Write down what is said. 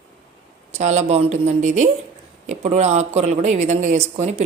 చాలా బాగుంటుందండి ఇది. ఎప్పుడు కూడా ఆకుకూరలు కూడా ఈ విధంగా వేసుకొని.